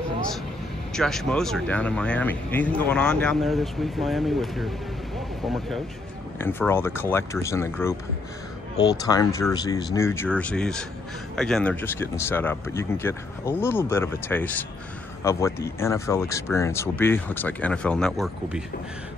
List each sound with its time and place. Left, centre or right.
0.9 s speech: centre